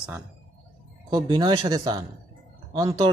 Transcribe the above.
চান, খুব বিনয়ের সাথে চান, অন্তর।